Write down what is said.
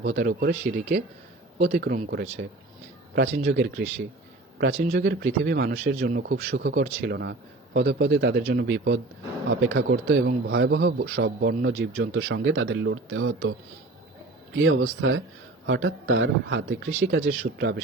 সভ্যতার উপরে সিঁড়িকে অতিক্রম করেছে। প্রাচীন যুগের কৃষি। প্রাচীন যুগের পৃথিবী মানুষের জন্য খুব সুখকর ছিল না। পদে পদে তাদের জন্য বিপদ অপেক্ষা করত এবং ভয়াবহ সব বন্য জীবজন্তুর সঙ্গে তাদের লড়তে হতো। এই অবস্থায় হঠাৎ তার হাতে কৃষিকাজের সূত্র।